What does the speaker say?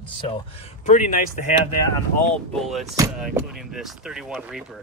So pretty nice to have that on all bullets, including this 31 Reaper.